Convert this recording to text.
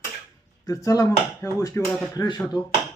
तर चला मग, ह्या गोष्टीवर आता फ्रेश होतो.